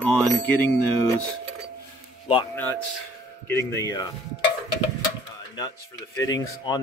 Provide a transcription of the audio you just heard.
On getting those lock nuts, getting the nuts for the fittings on.